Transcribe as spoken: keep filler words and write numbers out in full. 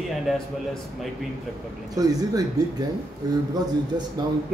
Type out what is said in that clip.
And as well as might be in drug peddling. So is it a big gang? Uh, because you just now.